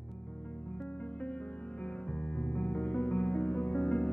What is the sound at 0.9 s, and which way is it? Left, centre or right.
Music, left.